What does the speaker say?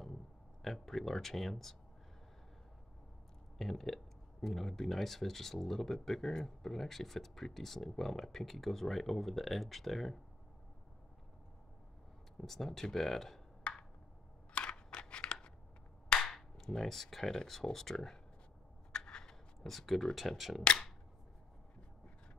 I have pretty large hands, and it, you know, it'd be nice if it's just a little bit bigger, but it actually fits pretty decently well. My pinky goes right over the edge there. It's not too bad. Nice Kydex holster. Has good retention.